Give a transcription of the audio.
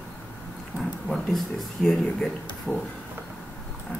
And what is this? Here you get 4. And